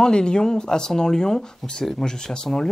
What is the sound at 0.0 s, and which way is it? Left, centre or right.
Speech, centre.